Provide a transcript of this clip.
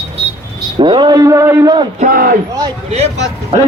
লড়াই লড়াই লড়াই চাই।